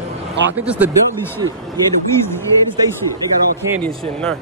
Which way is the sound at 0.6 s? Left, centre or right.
Centre.